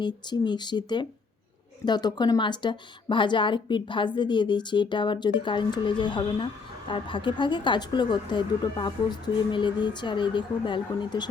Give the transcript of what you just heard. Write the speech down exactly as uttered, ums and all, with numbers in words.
নিচ্ছি মিক্সিতে। ততক্ষণে মাছটা ভাজা আরেক পিঠ ভাজতে দিয়ে দিয়েছি। এটা আবার যদি কারেন্ট চলে যায় হবে না, তার ফাঁকে ফাঁকে কাজগুলো করতে হয়। দুটো পাপোশ ধুয়ে মেলে দিয়েছি। আর এই দেখো ব্যালকনিতে।